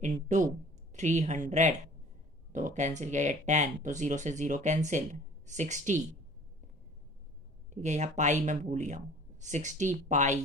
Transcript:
Into 300, तो cancel किया ये 10, तो 0 से 0 कैंसिल, 60, ठीक है, यहाँ पाई मैं भूल गया हूँ, 60 पाई।